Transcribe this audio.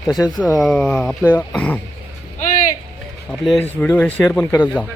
तसेच आपले आपले व्हिडिओ हे शेअर पण करत जा.